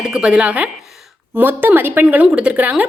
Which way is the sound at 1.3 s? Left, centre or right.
Right.